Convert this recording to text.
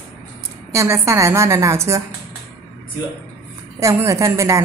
Em đã sang Đài Loan lần nào chưa? Chưa. Em có người thân bên Đài.